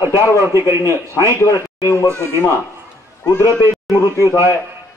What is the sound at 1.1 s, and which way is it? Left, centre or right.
Speech, left.